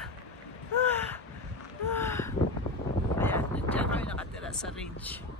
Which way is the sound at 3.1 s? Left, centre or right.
Centre.